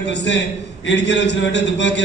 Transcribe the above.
వస్తే ఏడికేలు వచ్చినామంటే దుబ్బాకి.